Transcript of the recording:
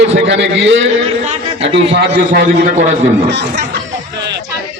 সেখানে গিয়ে একটু সাহায্য সহযোগিতা করার জন্য।